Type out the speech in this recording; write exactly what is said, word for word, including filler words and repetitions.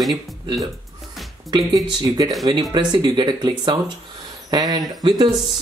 When you click it, you get, when you press it, you get a click sound. And with this